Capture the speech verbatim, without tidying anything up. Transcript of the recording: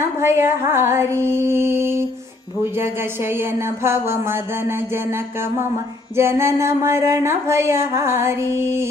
ಭಯಹಾರಿ. ಭುಜಗಶಯನ ಭವ ಮದನ ಜನಕ ಮಮ ಜನನ ಮರಣ ಭಯಹಾರಿ.